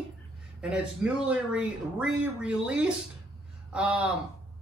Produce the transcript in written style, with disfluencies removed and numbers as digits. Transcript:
And it's newly re-released.